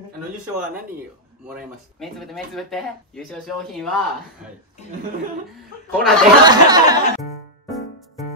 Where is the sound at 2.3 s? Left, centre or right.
Centre.